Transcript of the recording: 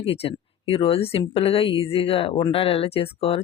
Kitchen. ఈరోజు సింపుల్గా ఈజీగా ఉండ్రాలు ఎలా చేసుకోవాలో.